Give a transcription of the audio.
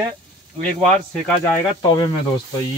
एक बार सेका जाएगा तवे में दोस्तों।